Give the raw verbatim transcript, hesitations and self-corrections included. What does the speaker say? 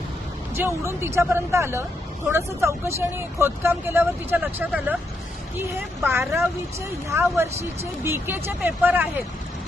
जे उडून तिच्यापर्यंत आलं. थोडंसं चौकशी आणि खोदकाम केल्यावर तिच्या लक्षात आलं की हे बारावीचे ह्या वर्षीचे बीकेचे पेपर आहेत.